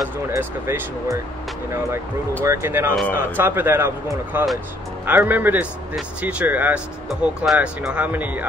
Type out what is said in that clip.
Was doing excavation work, you know, like brutal work. And then on top of that, I was going to college. I remember this teacher asked the whole class, you know, how many